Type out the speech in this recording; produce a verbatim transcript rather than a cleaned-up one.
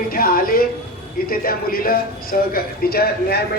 इथे आले, इथे त्या मुलीला सहकार तिच्या न्याय.